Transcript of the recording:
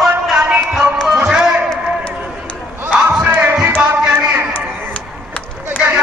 मुझे आपसे एक ही बात कहनी है।